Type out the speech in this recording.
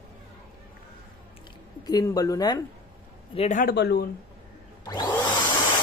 Green balloon and red heart balloon.